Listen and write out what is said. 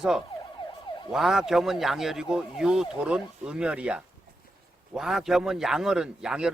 그래서 와겸은 양혈이고 유돌은 음혈이야. 와겸은 양혈은.